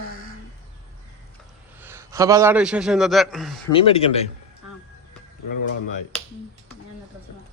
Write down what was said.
അപ്പോൾ അതാണ് വിശേഷം ഇന്നത്തെ. മീൻ മേടിക്കണ്ടേ? ആ. നിങ്ങളുടെ കൂടെ നന്നായി. ഞാൻ ഡ്രസ്സ്.